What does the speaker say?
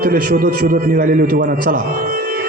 त्याला शोधत शोधत निघालेले होते वनात. चला.